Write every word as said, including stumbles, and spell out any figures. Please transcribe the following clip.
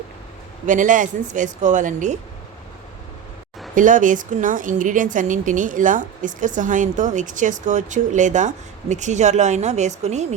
Vanilla essence వేసుకోవాలండి. ఇలా వేసుకున్న ఇంగ్రీడియంట్స్ అన్నింటినీ ఇలా విస్కర్ సహాయంతో మిక్స్ చేసుకోవచ్చు, లేదా మిక్సీ జార్లో అయినా వేసుకుని.